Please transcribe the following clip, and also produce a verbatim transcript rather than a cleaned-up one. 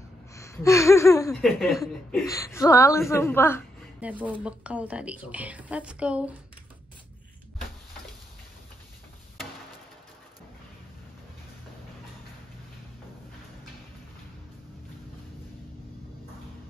Selalu sumpah. Udah bawa bekal tadi. Let's go.